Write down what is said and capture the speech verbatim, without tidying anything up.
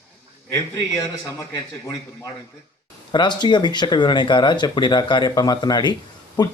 Every year summer camps Gonikoppal ಮಾಡುವಂತೆ. ರಾಷ್ಟ್ರೀಯ ವೀಕ್ಷಕ ವಿವರಣೆಗಾರ ಚಪ್ಪುಡಿರ ಕಾರ್ಯಪ್ಪ ಮಾತನಾಡಿ.